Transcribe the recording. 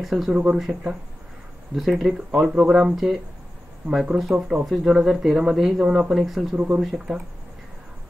Excel सुरू करू शकता. दुसरी ट्रिक, ऑल प्रोग्रामचे मायक्रोसॉफ्ट ऑफिस 2013मध्येही जाऊन आपण एक्सेल सुरू करू शकता.